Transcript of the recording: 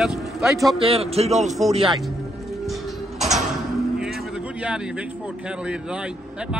They topped out at $2.48. Yeah, with a good yarding of export cattle here today, that